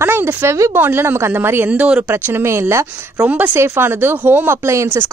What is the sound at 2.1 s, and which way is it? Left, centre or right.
Speech, right.